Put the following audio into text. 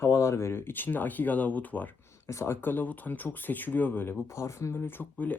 Havalar veriyor. İçinde Akigalawood var. Mesela Akigalawood hani çok seçiliyor böyle. Bu parfüm böyle çok böyle.